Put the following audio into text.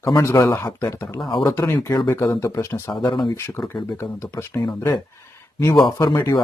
ಕಮೆಂಟ್ಸ್ಗಳೆಲ್ಲ ಹಾಕ್ತಾ ಇರ್ತಾರಲ್ಲ, ಅವ್ರ ಹತ್ರ ನೀವು ಕೇಳಬೇಕಾದಂಥ ಪ್ರಶ್ನೆ, ಸಾಧಾರಣ ವೀಕ್ಷಕರು ಕೇಳಬೇಕಾದಂಥ ಪ್ರಶ್ನೆ ಏನು ಅಂದ್ರೆ, ನೀವು ಅಫರ್ಮೇಟಿವ್.